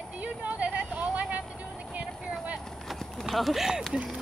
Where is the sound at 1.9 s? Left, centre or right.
Right.